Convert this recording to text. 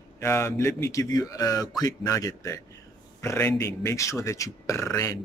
Let me give you a quick nugget there. Branding. Make sure that you brand.